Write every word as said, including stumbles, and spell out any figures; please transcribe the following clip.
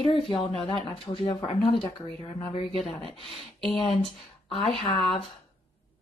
If y'all know that, and I've told you that before, I'm not a decorator. I'm not very good at it. And I have